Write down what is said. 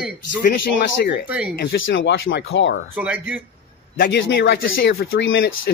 Finishing my cigarette and fixing to wash my car. So that gives me a right to sit here for 3 minutes.